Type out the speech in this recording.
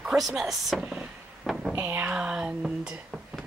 Christmas. And